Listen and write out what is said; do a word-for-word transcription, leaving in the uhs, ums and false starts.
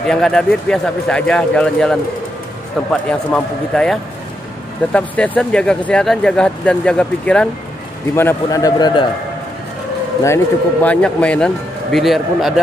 Yang nggak ada duit biasa-biasa aja jalan-jalan tempat yang semampu kita ya. Tetap stay safe, jaga kesehatan, jaga hati dan jaga pikiran dimanapun Anda berada. Nah, ini cukup banyak mainan, biliar pun ada.